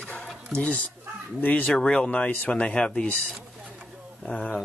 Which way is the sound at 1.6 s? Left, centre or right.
Centre.